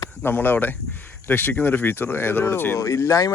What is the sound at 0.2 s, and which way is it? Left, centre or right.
Speech, left.